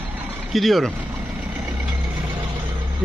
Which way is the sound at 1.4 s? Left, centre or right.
Right.